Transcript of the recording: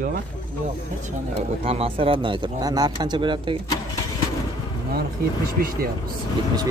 Yo'qmi? Yo'q, hech qanday. Hammasi родной turibdi. Narxi qancha bo'lyapti aka? Narxi 75 deyapmiz. 75.